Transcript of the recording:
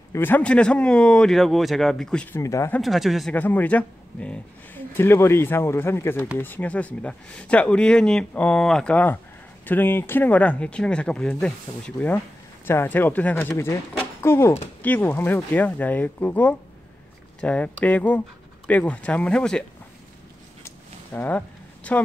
우리 삼촌의 선물이라고 제가 믿고 싶습니다. 삼촌 같이 오셨으니까 선물이죠? 네. 딜리버리 이상으로 사장님께서 이렇게 신경 썼습니다. 자, 우리 회원님, 아까 조종이 키는 거랑 키는 거 잠깐 보셨는데, 자, 보시고요. 자, 제가 없다 생각하시고 이제 끄고 끼고 한번 해볼게요. 자, 끄고, 자, 빼고 빼고. 자, 한번 해보세요. 자, 처음.